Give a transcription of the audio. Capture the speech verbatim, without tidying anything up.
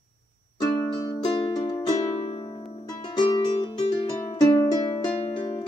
(no speech)